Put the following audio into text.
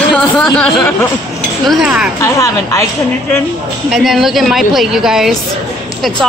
Look at that. I have an eye condition. And then look at my plate, you guys. It's